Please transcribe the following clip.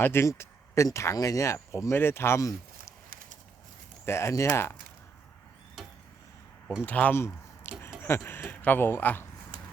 มายถึงเป็นถังไอ้เนี้ยผมไม่ได้ทำ แต่อันเนี้ย ผมทำ ครับผมอ่ะ